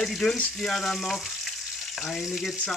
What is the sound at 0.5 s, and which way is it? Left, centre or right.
Frying, centre.